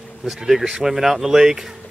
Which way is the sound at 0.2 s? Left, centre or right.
Centre.